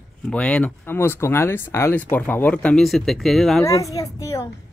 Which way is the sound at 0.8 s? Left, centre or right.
Left.